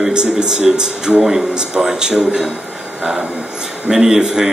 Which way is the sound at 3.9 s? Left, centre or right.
Centre.